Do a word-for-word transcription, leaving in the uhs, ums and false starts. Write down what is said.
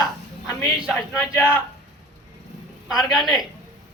आम्ही शासनाच्या मार्गाने.